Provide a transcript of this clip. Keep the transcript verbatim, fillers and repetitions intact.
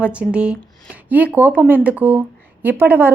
వచ్చింది? ఈ కోపం ఎందుకు? ఇప్పటి వరకు.